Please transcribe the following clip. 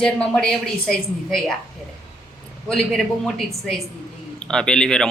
બજારમાં મળે એવડી સાઈઝની થઈ આ ફેરે. ઓલી ફેરે બહુ મોટી સાઈઝની થઈ. હા, પેલી ફેરે.